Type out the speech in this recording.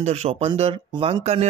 1515, Wankaner.